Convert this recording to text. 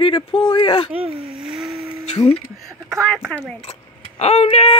To pull you. A car coming. Oh no!